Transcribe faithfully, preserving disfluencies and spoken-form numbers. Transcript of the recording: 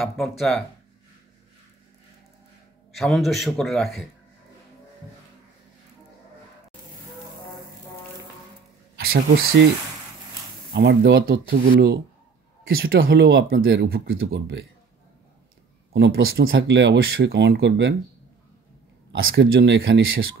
তাপমাত্রা সামঞ্জস্য করে রাখে। আশা করছি আমার দেওয়া তথ্যগুলো কিছুটা হলেও আপনাদের উপকৃত করবে। কোনো প্রশ্ন থাকলে অবশ্যই কমেন্ট করবেন। আজকের জন্য এখানেই শেষ।